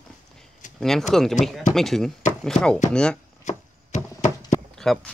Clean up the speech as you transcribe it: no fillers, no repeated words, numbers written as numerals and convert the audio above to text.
ไม่งั้นเครื่องจะไม่ถึงไม่เข้าเนื้อ ครับ